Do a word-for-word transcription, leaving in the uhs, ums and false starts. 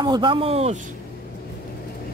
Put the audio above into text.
Vamos, vamos.